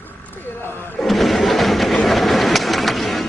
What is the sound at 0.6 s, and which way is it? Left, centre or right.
Speech, left.